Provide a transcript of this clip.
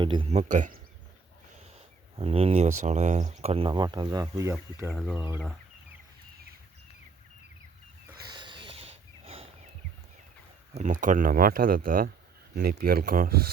મકાઈ અને એની વસાડે ખડના માઠા જા હુયા ફૂટ્યા જો આવડા. આમાં ખડના માઠા જ હતા નેપિયર.